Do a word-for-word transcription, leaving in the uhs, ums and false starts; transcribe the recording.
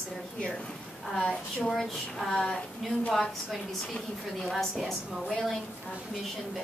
That are here. Uh, George uh, Nungwak is going to be speaking for the Alaska Eskimo Whaling uh, Commission, but